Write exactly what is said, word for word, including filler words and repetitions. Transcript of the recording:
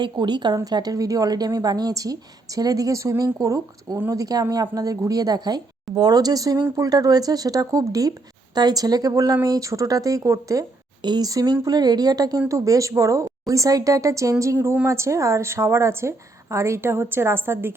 করি, কারণ ফ্ল্যাটের ভিডিও অলরেডি আমি বানিয়েছি। ছেলে দিকে সুইমিং করুক, অন্যদিকে আমি আপনাদের ঘুরিয়ে দেখাই। বড় যে সুইমিং পুলটা রয়েছে সেটা খুব ডিপ, তাই ছেলেকে বললাম এই ছোটোটাতেই করতে। এই সুইমিং পুলের এরিয়াটা কিন্তু বেশ বড়। ওই সাইডটা একটা চেঞ্জিং রুম আছে আর শাওয়ার আছে, আর এইটা হচ্ছে রাস্তার দিকে।